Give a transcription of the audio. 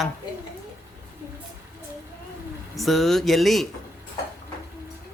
ซื้อเยลลี่